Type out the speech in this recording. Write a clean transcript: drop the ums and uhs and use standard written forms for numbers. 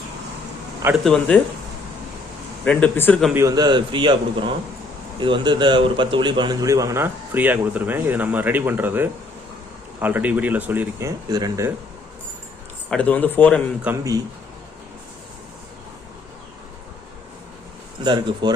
அடுத்து வந்து 2 பிசிறு கம்பி வந்து அது ஃப்ரீயாக கொடுக்குறோம். இது வந்து இந்த ஒரு 10 உளி 15 உளி வாங்கினா ஃப்ரீயாக கொடுத்துருவேன். இது நம்ம ரெடி பண்ணுறது ஆல்ரெடி வீடியோவில் சொல்லியிருக்கேன். இது 2. அடுத்து வந்து 4mm கம்பி இந்த இருக்குது. 4